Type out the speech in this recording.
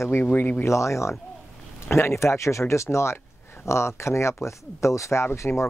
That we really rely on. Manufacturers are just not coming up with those fabrics anymore.